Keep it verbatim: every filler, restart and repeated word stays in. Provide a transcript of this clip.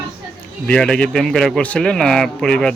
বিয়াটা কি প্রেম করে করছিলেন না পরিবার?